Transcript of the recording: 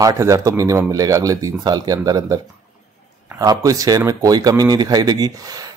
8,000 तो मिनिमम मिलेगा अगले 3 साल के अंदर अंदर। आपको इस शेयर में कोई कमी नहीं दिखाई देगी।